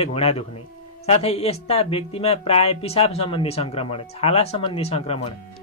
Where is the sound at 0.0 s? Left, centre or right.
Left.